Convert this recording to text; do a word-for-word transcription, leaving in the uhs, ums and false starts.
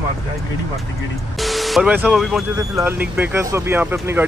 और भाई साहब अभी पहुंचे थे फिलहाल निक बेकर्स, तो अभी यहाँ पे अपनी गाड़ी।